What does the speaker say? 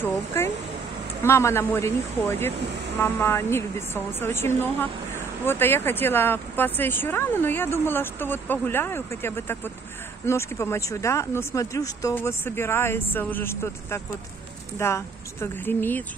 Мама на море не ходит, мама не любит солнце очень много. Вот, а я хотела купаться еще рано, но я думала, что вот погуляю, хотя бы так вот ножки помочу, да. Но смотрю, что вот собирается уже что-то так вот, да, что гремит.